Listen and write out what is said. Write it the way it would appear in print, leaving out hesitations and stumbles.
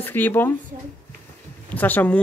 З хлібом. Саша.